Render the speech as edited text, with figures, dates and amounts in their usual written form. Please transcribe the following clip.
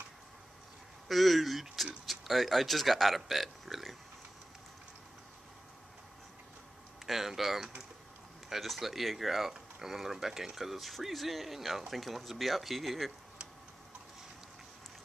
I just got out of bed, really. And I just let Jaeger out. I'm gonna let him back in because it's freezing. I don't think he wants to be out here.